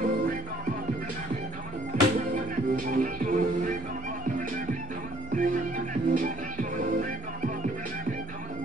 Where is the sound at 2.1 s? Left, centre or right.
Right.